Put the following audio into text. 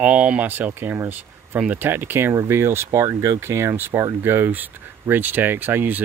All my cell cameras, from the Tactacam Reveal, Spartan GoCam, Spartan Ghost, Ridge Tex, I use